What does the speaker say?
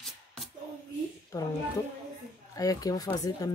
Pronto. Aí aqui eu vou fazer também.